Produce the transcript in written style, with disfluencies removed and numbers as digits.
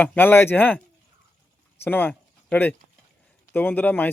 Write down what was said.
গান লাগাইছি, হ্যাঁ সিনেমা রেডি। তো বন্ধুরা।